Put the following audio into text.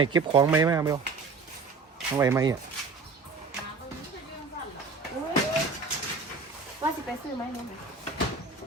เก็บของไหมไหมเอาไหมเอาไว้ไหมอ่ะ ว่าสิไปซื้อไหมหนู